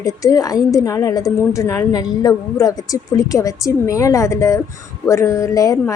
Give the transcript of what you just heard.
எடுத்து 5 நாள் அல்லது 3 நாள் நல்லா ஊற வச்சு புளிக்க வச்சு மேலே அதில் ஒரு லேயர்.